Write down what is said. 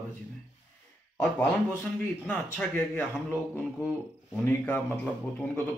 जी ने। और पालन पोषण भी इतना अच्छा किया कि हम लोग उनको, उन्हीं का मतलब वो तो उनको तो।